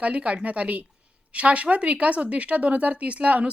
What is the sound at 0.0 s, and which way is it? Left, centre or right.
A woman's voice, right.